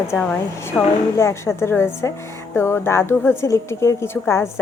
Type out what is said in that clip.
জামাই সবাই মিলে একসাথে রয়েছে। তো দাদু হচ্ছে ইলেকট্রিকের কিছু কাজ।